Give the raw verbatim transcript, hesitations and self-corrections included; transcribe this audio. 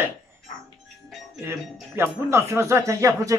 E, ya bundan sonra zaten yapılacak.